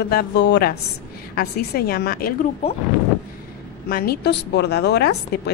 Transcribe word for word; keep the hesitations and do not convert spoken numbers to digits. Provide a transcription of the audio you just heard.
Bordadoras. Así se llama el grupo, Manitos Bordadoras. Te puedes